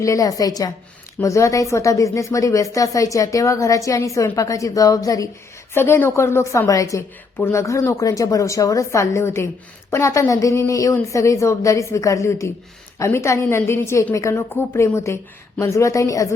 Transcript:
असायच्या. मंजुळाताई स्वतः बिझनेसमध्ये व्यस्त असायच्या, तेव्हा घराची आणि स्वयंपाकाची जबाबदारी सगळे नोकर लोक सांभाळायचे. पूर्ण घर नोकरांच्या भरवशावरच चालले होते. पण आता नंदिनीने येऊन सगळी जबाबदारी स्वीकारली होती. अमित आणि नंदिनीचे एकमेकांवर खूप प्रेम होते. मंजुळाताईंनी अजून.